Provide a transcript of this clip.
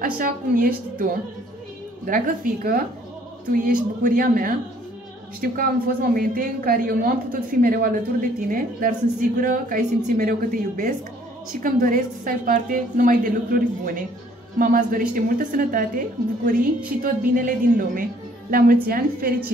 Așa cum ești tu. Dragă fiică, tu ești bucuria mea. Știu că au fost momente în care eu nu am putut fi mereu alături de tine, dar sunt sigură că ai simțit mereu că te iubesc și că îmi doresc să ai parte numai de lucruri bune. Mama îți dorește multă sănătate, bucurii și tot binele din lume. La mulți ani, fericire!